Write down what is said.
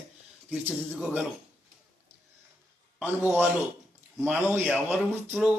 తీర్చిదిద్దుకోగలం. అనుభవాలు మనం ఎవరి వృత్తిలో.